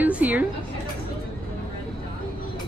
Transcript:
Here.